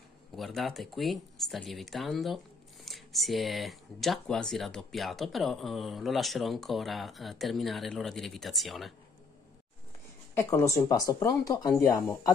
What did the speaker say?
Guardate qui, sta lievitando, si è già quasi raddoppiato, però lo lascerò ancora terminare l'ora di lievitazione. Ecco il nostro impasto pronto, andiamo a